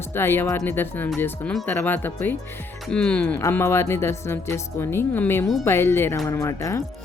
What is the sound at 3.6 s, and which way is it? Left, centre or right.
Speech, left.